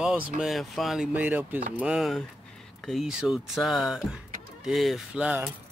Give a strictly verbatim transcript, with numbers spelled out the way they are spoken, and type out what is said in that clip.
Boss man finally made up his mind, cause he's so tired, dead fly.